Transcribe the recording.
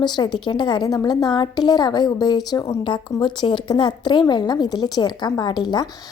ശ്രദ്ധിക്കേണ്ട കാര്യം, നമ്മൾ നാട്ടിലെ റവ ഉപയോഗിച്ച് ഉണ്ടാക്കുമ്പോൾ ചേർക്കുന്ന അത്രയും വെള്ളം ഇതിൽ ചേർക്കാൻ പാടില്ല.